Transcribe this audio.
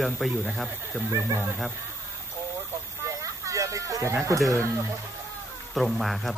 องไปอยู่นะครับจำเลืองมองครับ จากนั้นก็เดิน ตรงมาครับ